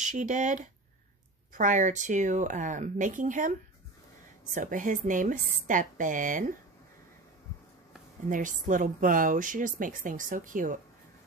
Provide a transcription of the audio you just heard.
She did prior to making him. So, but his name is Stepin. And there's this little bow. She just makes things so cute.